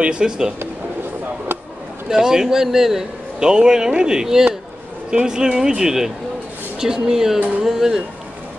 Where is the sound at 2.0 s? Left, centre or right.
Centre.